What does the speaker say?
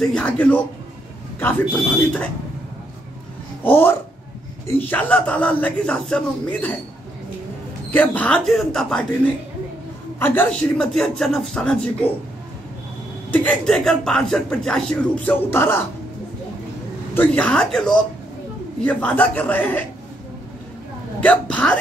यहाँ के लोग काफी प्रभावित हैं और इंशाअल्लाह ताला अल्लाह की ज़ात से हमें उम्मीद है कि भारतीय जनता पार्टी ने अगर श्रीमती अर्चना अफसाना जी को टिकट देकर पार्षद प्रत्याशी के रूप से उतारा तो यहाँ के लोग ये वादा कर रहे हैं कि भारी।